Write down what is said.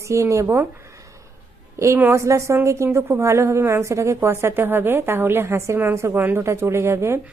কষিয়ে নেব। এই মশলার সঙ্গে কিন্তু খুব ভালোভাবে মাংসটাকে কষাতে হবে, তাহলে হাঁসের মাংস গন্ধটা চলে যাবে।